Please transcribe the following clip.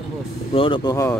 Bro, 20 horse.